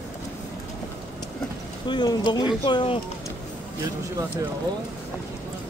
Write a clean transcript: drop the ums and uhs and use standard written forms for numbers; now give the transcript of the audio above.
소희 너무 이뻐요. 예, 조심하세요.